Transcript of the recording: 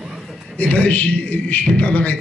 Eh ben, je ne peux pas m'arrêter.